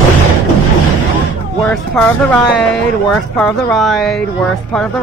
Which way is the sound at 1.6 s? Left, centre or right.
Centre.